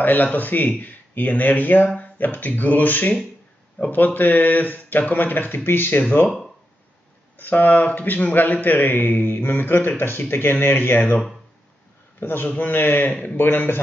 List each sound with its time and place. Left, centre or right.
0.0 s speech: left
7.3 s speech: left
12.2 s a man's voice: left
13.1 s speech: left
13.4 s a man's voice: left